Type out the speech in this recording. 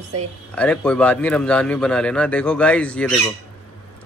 से। अरे कोई बात नहीं, रमजान में बना लेना। देखो गाइस, ये देखो।